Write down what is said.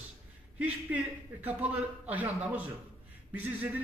Hiçbir kapalı ajandamız yok. Bizi izlediğiniz